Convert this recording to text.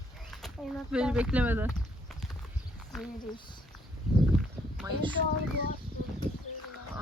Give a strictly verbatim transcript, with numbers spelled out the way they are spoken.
Beni beklemeden. Züriş. Mayış. En doğal.